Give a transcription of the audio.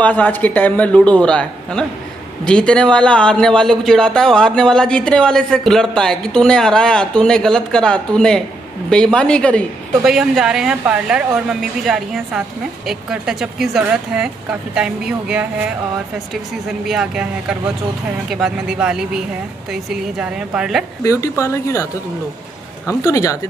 पास आज के टाइम में लूडो हो रहा है, है ना। जीतने वाला हारने वाले को चिढ़ाता है और हारने वाला जीतने वाले से लड़ता है कि तूने हराया, तूने गलत करा, तूने बेईमानी करी। तो भाई हम जा रहे हैं पार्लर और मम्मी भी जा रही हैं साथ में। एक टचअप की ज़रूरत है, काफ़ी टाइम भी हो गया है और फेस्टिव सीज़न भी आ गया है, करवा चौथ है, के बाद में दिवाली भी है, तो इसीलिए जा रहे हैं parlour. Beauty parlour क्यों जाते हो तुम लोग? हम तो नहीं जाते।